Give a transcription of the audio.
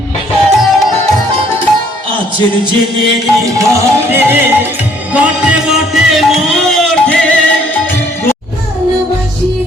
আছেন জেনে বটে বটে বটে মোটে। ভালোবাসি।